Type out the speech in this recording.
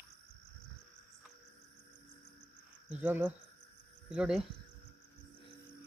ನಿಜವಾಗ್ಲೂ ಇಲ್ಲಿ ನೋಡಿ.